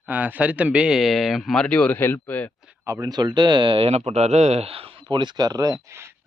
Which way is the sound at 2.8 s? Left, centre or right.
Right.